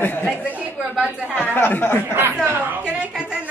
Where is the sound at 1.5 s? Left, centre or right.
Left.